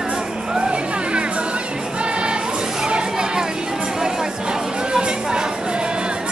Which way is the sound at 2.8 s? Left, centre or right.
Right.